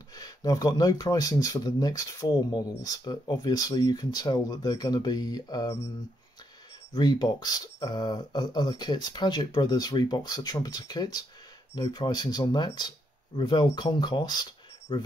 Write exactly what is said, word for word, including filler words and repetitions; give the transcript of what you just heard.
Now I've got no pricings for the next four models, but obviously you can tell that they're going to be um, reboxed uh, other kits. Paget Brothers reboxed the Trumpeter kit, no pricings on that. Revell Concost.